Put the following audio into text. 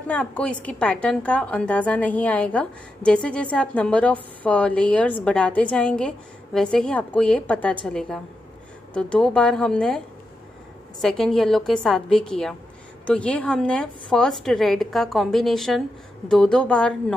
में आपको इसकी पैटर्न का अंदाज़ा नहीं आएगा, जैसे जैसे आप number of layers बढ़ाते जाएंगे वैसे ही आपको ये पता चलेगा। तो दो बार हमने सेकंड येलो के साथ भी किया। तो ये हमने फर्स्ट रेड का कॉम्बिनेशन दो दो बार।